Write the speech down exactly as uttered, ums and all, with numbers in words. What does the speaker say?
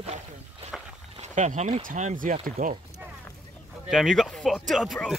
Fam, how many times do you have to go? Damn, you got fucked up, bro.